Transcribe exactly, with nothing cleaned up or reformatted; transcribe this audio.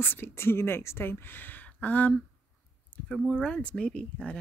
Speak to you next time. Um, for more rants, maybe. I don't